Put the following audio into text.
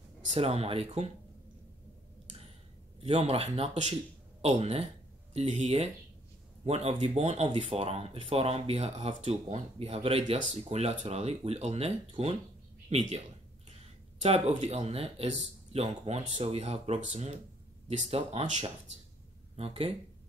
السلام عليكم. اليوم راح نناقش ال ulna اللي هي one of the bone of the forearm. ال forearm بيها have two bone، we have radius يكون laterally وال ulna تكون medially. Type of the ulna is long bone, so we have proximal, distal and shaft. Okay.